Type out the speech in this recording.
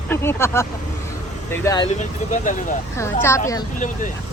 एकदा अल्युमिनियमची दुकान झाली ना. हा, चहा प्यायला.